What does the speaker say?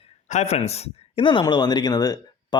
Hi friends, ഇന്ന് നമ്മൾ വന്നിരിക്കുന്നത്.